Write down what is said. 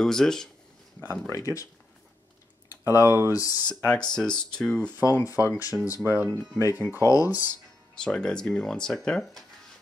Lose it and break it. Allows access to phone functions when making calls. Sorry guys, give me one sec there.